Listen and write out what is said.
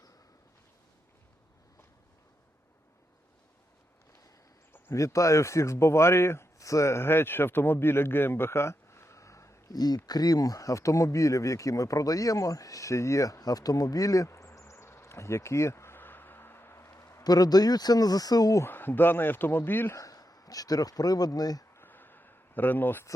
Вітаю всіх з Баварії. Це Гетч автомобіля ГМБХ. І крім автомобілів, які ми продаємо, ще є автомобілі, які передаються на ЗСУ. Даний автомобіль чотирьохприводний Renault.